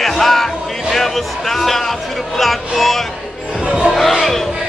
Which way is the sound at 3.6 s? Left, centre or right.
Right.